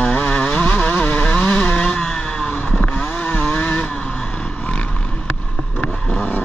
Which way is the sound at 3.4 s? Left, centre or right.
Left.